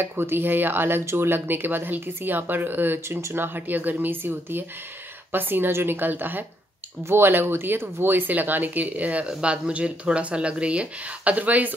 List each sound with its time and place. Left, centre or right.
0.0 s speech: right